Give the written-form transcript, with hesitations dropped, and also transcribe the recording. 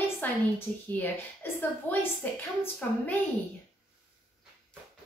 I need to hear is the voice that comes from me.